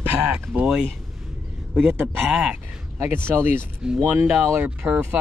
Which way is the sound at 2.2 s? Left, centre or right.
Centre.